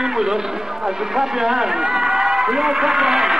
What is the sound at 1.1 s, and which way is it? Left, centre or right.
Run, centre.